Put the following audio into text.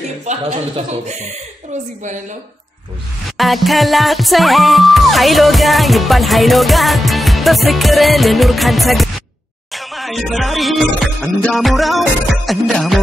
ራሷን እንድታስተዋውቅ ነው። ሮዝ ይባላል። አካላቴ ኃይሎጋ ይባል ኃይሎጋ በፍቅር ልኑር ካንተ። እንዳሞራው እንዳሞራው።